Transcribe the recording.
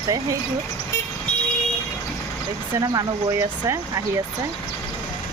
সেইটোত দেখিছেনে, মানুহ গৈ আছে, আহি আছে।